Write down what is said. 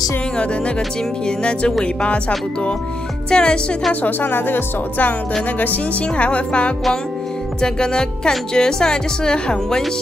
幸运儿的那个金皮那只尾巴差不多。再来是他手上拿这个手杖的那个星星还会发光，整个呢感觉上来就是很温馨。